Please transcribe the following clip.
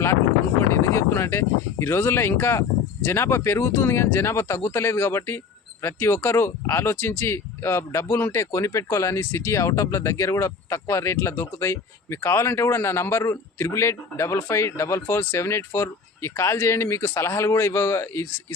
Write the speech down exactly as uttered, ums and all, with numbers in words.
ప్లాట్లు కొనుక్కోండి. ఎందుకు చెప్తున్నా అంటే ఈ రోజుల్లో ఇంకా జనాభా పెరుగుతుంది కానీ జనాభా తగ్గుతలేదు. కాబట్టి ప్రతి ఒక్కరూ ఆలోచించి ఆ, డబ్బులు ఉంటే కొని పెట్టుకోవాలని. సిటీ అవుట్ ఆఫ్ల దగ్గర కూడా తక్కువ రేట్ల దొరుకుతాయి. మీకు కావాలంటే కూడా నా number triple eight double five double four seven eight four. ఈ కాల్ చేయండి. మీకు సలహాలు కూడా ఇవ్వ.